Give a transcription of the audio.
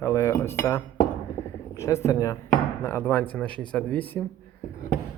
Але ось ця шестерня на Адванці на 68.